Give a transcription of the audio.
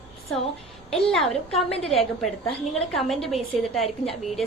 So എല്ലാവരും comment രേഖപ്പെടുത്തുക. നിങ്ങളുടെ കമൻറ്റ് ബേസ് ചെയ്തിട്ടായിരിക്കും ഞാൻ വീഡിയോ.